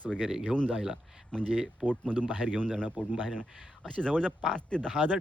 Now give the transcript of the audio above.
वगैरे घेऊन जायला, म्हणजे पोर्टमधून बाहेर घेऊन जाणं, पोर्टमधून बाहेर येणं, असे जवळजवळ 5 ते 10 हजार.